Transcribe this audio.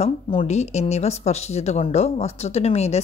മുടി എന്നിവ സ്പർശിച്ചതുകൊണ്ടോ വസ്ത്രത്തിനു മീതെ.